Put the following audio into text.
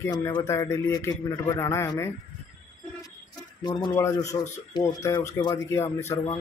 कि हमने बताया डेली एक एक मिनट बढ़ाना है हमें। नॉर्मल वाला जो वो होता है। उसके बाद किया हमने सर्वांग।